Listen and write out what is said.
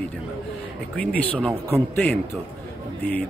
E quindi sono contento di